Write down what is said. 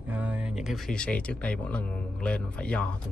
Những cái phi xe trước đây mỗi lần lên phải dò từng.